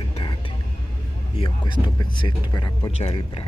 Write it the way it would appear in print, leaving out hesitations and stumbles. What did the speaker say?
Io ho questo pezzetto per appoggiare il braccio.